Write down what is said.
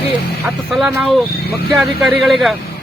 10 ಸಲ ನಾವು ಮುಖ್ಯ ಅಧಿಕಾರಿಗಳಿಗೆ.